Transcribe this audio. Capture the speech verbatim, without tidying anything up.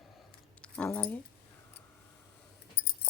అలాగే.